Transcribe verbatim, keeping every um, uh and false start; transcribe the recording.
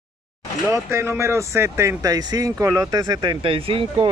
Lote número setenta y cinco, lote setenta y cinco.